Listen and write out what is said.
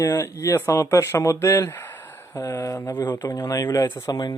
Є саме перша модель на виготовлення, вона є самою.